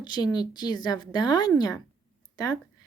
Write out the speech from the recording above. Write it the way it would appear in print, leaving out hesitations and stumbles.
Ті завдання, так,